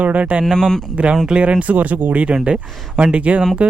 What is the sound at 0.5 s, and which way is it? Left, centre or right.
Speech, centre.